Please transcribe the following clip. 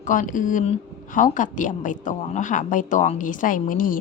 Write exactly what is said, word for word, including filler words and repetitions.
ก่อนอื่นเราก็เตรียมใบตองเนาะค่ะ ใบตองที่ใช้มื้อนี้